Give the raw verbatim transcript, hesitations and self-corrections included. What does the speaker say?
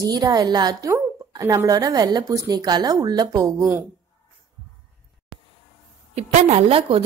ஜீரா எல்லாத்தையும் நம்மளோட வெள்ளை பூசணிக்கால உள்ள போகும். இப்போ நல்லா கொதி.